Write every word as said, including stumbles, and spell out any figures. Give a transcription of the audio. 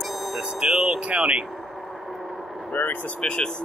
They're still counting. Very suspicious.